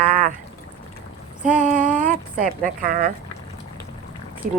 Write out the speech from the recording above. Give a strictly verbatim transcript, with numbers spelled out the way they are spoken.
แซ่บแซ่บนะคะ ชิม